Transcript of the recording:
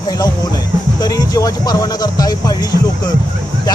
फैलाव होऊ नये. तरीही जीवाची पर्वा न करता ही पाळीची लोक त्या.